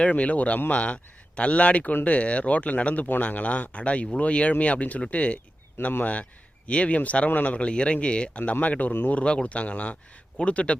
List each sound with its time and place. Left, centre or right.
0.0 s speech: left
5.8 s speech: left
6.7 s speech: left
9.2 s speech: left